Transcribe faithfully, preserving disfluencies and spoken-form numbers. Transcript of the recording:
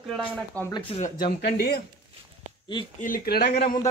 ಕ್ರೀಡಾಂಗಣ ಕಾಂಪ್ಲೆಕ್ಸ್ ಜಮಖಂಡಿ. ಈ ಇಲ್ಲಿ ಕ್ರೀಡಾಂಗಣ ಮುಂದೆ.